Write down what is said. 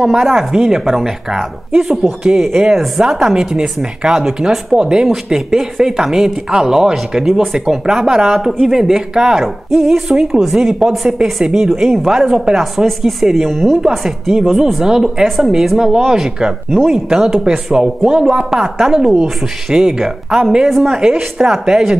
Maravilha para o mercado. Isso porque é exatamente nesse mercado que nós podemos ter perfeitamente a lógica de você comprar barato e vender caro. E isso inclusive pode ser percebido em várias operações que seriam muito assertivas usando essa mesma lógica. No entanto, pessoal, quando a patada do urso chega, a mesma estratégia